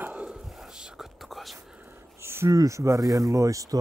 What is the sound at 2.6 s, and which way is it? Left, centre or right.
Speech, right.